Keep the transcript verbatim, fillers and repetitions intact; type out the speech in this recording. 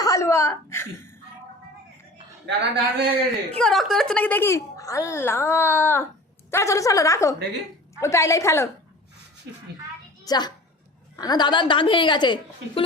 হালুয়া। দাদা দাঁত হয়ে গেছে। কি গো, রক্ত বেরোচ্ছে নাকি দেখি। আল্লাহ, চলো চলো চলো, রাখো। দেখি। ওই পাইলাই ফেলো। যা, আমার দাদার দাঁত ভেঙে গেছে।